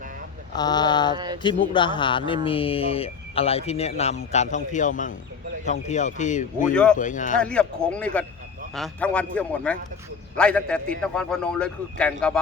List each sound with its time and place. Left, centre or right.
0.5 s speech: centre
1.1 s speech: centre
1.4 s speech: centre
7.3 s a man's voice: centre